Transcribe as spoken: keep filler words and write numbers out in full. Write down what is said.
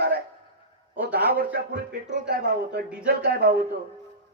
आहे. ओ, दहा वर्षापूर्वी पेट्रोल काय भाव होतं, डिझेल काय भाव होतं?